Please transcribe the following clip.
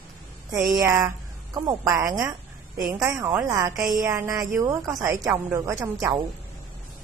Thì có một bạn á điện tới hỏi là cây na dứa có thể trồng được ở trong chậu.